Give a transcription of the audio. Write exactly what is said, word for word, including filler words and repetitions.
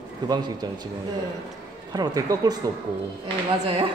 그 방식 있잖아요, 지금. 네. 팔을 어떻게 꺾을 수도 없고. 네, 맞아요.